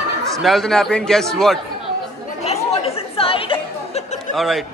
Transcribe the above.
Smell the nappy and guess what? Guess what is inside? All right.